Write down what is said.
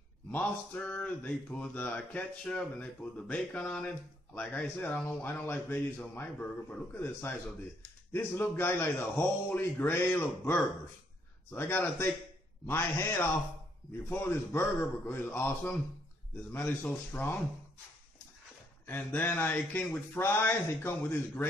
mustard, they put the ketchup, and they put the bacon on it. Like I said, I don't like veggies on my burger, but look at the size of this. This look guy like the holy grail of burgers. So I gotta take my head off before this burger because it's awesome. The smell is so strong. And then I came with fries. It come with this great.